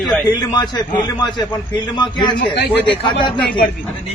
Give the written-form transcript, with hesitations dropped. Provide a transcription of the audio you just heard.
ફિલ્ડમાં છે, ફિલ્ડમાં છે, પણ ફિલ્ડમાં ક્યાં છે? કોઈ દેખાતા જ નથી.